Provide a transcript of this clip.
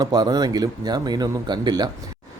പറഞ്ഞതെങ്കിലും ഞാൻ മീനൊന്നും കണ്ടില്ല.